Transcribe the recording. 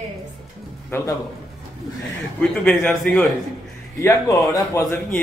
Então tá bom. Muito bem, senhoras e senhores. E agora, após a vinheta.